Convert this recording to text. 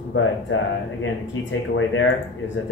But again, the key takeaway there is that